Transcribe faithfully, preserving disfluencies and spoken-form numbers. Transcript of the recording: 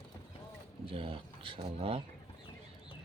যাক শালা।